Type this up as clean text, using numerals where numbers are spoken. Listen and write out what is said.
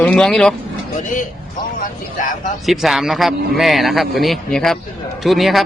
เมืองนี่เหรอ ตัวนี้ของมัน13ครับ 13นะครับ แม่นะครับ ตัวนี้นี่ครับ ชุดนี้ครับ